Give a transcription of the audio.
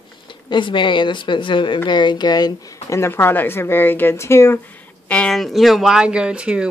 It's very inexpensive and very good, and the products are very good too. And, you know, why go to